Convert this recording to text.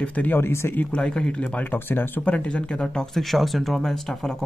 Diphtheria और इसे E coli का heat labile toxin है। सुपर एंटीजन के अंदर toxic shock syndrome है, स्टैफिलोकोकस।